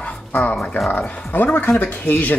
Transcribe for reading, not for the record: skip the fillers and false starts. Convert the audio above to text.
Oh my God. I wonder what kind of occasion